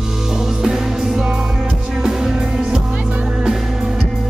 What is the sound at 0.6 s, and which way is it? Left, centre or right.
Music, centre.